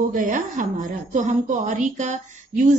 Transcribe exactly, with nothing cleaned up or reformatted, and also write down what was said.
गया हमारा। तो हमको औरी का यूज।